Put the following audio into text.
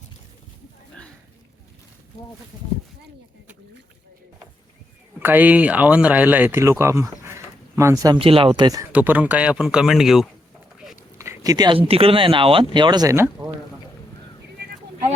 काही आव्हान राहिलं आहे, ती लोक माणसं आमची लावत आहेत, तोपर्यंत काही आपण कमेंट घेऊ. किती अजून तिकडं नाही ना आव्हान, एवढंच आहे ना?